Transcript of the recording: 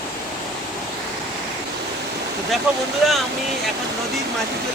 তো দেখো বন্ধুরা, আমি এখন নদীর মাঝে চলে।